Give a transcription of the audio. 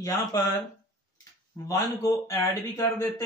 यहाँ पर 1 को ऐड भी कर देते।